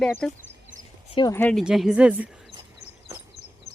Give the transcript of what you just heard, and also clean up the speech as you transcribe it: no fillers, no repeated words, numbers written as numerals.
બે તો શું હેડી જાય જજ.